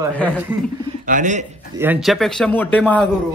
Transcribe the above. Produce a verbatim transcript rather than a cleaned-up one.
आणि यांच्यापेक्षा मोठे महागुरु.